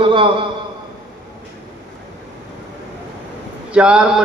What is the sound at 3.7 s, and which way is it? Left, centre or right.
Speech, centre.